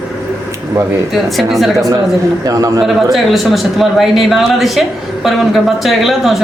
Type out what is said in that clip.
ভাবি তো সেফটি ছাড়া কাজ করা যাবে না। এখন আপনার পরে বাচ্চা গেলে সমস্যা, তোমার ভাই নেই বাংলাদেশে, পরে মনে করো বাচ্চা হয়ে গেলে তখন।